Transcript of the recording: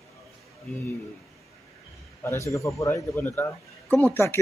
Y parece que fue por ahí que penetraron. ¿Cómo está aquí?